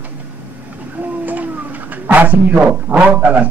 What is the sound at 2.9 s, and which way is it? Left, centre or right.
Speech, right.